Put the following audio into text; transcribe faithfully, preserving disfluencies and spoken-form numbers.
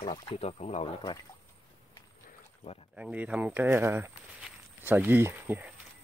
Lọc siêu to khổng lồ nha các bạn. Đang đi thăm cái uh, xà di.